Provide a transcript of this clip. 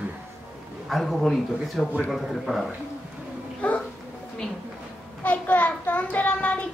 Algo bonito, ¿qué se os ocurre con estas tres palabras? El corazón de la mariposa.